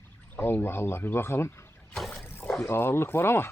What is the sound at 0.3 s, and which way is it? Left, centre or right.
Speech, left.